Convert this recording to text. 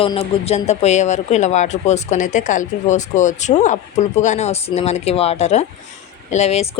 ఉన్న గుజ్జంతా పోయే వరకు ఇలా వాటర్ పోసుకొని అయితే కలిపి పోసుకోవచ్చు. పులుపుగానే వస్తుంది మనకి వాటర్. ఇలా వేసుకు.